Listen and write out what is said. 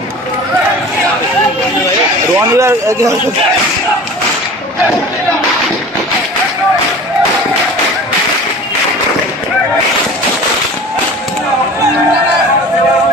রনিবার।